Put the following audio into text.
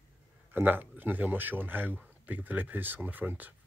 And that, I'm not sure on how big the lip is on the front.